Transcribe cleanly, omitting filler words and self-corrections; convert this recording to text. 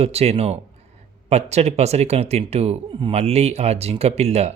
వచ్చేనో. పచ్చటి పసరికను తింటూ మళ్ళీ ఆ జింకపిల్ల.